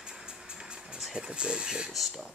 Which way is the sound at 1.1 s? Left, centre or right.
Right.